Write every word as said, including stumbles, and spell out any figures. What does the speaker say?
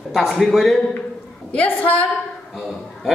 তাসলি কইরে? Yes sir.